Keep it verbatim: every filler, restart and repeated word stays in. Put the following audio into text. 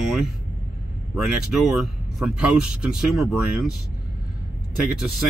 Right next door, from Post Consumer Brands. Take it to Saint.